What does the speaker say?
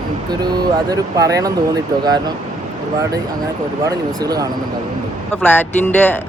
അതൊരു പറയണം തോന്നിട്ടോ. കാരണം ഒരുപാട് അങ്ങനെ ഒരുപാട് ന്യൂസുകൾ കാണുന്നുണ്ട്. അതുകൊണ്ട് ഫ്ലാറ്റിന്റെ